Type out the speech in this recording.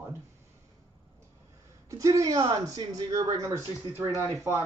Continuing on, CNC Group break number 6395.